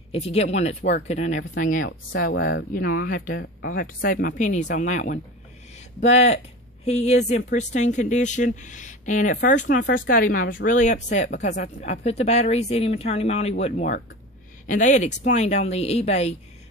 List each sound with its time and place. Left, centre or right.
0.1 s speech: left
1.9 s speech: left